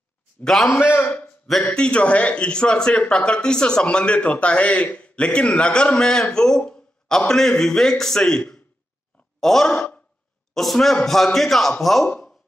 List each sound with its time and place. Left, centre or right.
0.4 s a man's voice: centre
0.7 s a man's voice: left
1.5 s a man's voice: centre